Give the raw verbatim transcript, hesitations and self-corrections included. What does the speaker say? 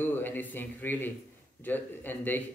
Do anything really, just, and they.